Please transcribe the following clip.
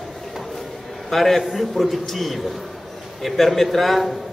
Paraît plus productive et permettra.